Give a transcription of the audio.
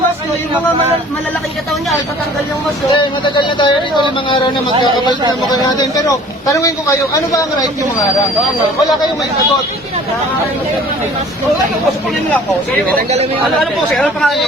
Mask, no, yung mga malalaking katawan niya, ay patanggal yung mask. Eh, matagal na tayo rito, 5 araw na magkakabalik na mukha natin. Pero tanungin ko kayo, ano ba ang right niyo mga harang? Wala kayong may sagot. Ano po, sir? Ano pangalan niyo?